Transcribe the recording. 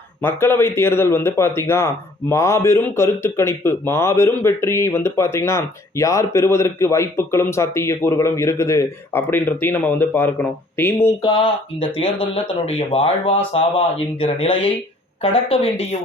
மக்களவை தேர்தல் வந்து பார்த்தீங்கன்னா மாபெரும் கருத்து கணிப்பு, மாபெரும் வெற்றியை வந்து பார்த்தீங்கன்னா யார் பெறுவதற்கு வாய்ப்புகளும் சாத்தியக்கூறுகளும் இருக்குது அப்படின்றதையும் நம்ம வந்து பார்க்கணும். திமுக இந்த தேர்தலில் தன்னுடைய வாழ்வா சாவா என்கிற நிலையை கடக்க வேண்டிய.